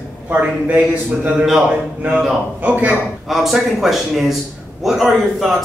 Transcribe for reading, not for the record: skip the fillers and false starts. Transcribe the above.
Partied in Vegas with other women? No. Okay. No. Second question is, what are your thoughts